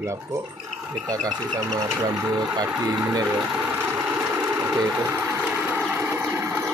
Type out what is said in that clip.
Lapuk kita kasih sama bambu padi menir ya, seperti itu.